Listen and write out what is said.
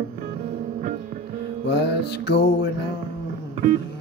What's going on?